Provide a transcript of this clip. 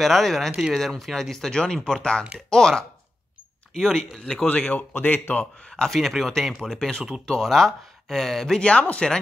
Sperare veramente di vedere un finale di stagione importante. Ora, io le cose che ho detto a fine primo tempo le penso tuttora. Vediamo se.